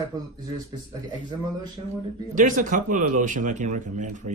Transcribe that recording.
Is there a specific, like eczema lotion? Would it be? There's a couple of lotions I can recommend for you.